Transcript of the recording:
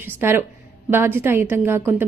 పోషిస్తారు. బాధ్యతాయుతంగా కొంత.